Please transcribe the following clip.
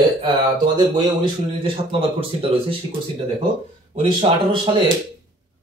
তোমাদের বইয়ে অনুশীলনীর যে 7 নম্বর কোশ্চেনটা রয়েছে সেই কোশ্চেনটা দেখো। 1918 সালে।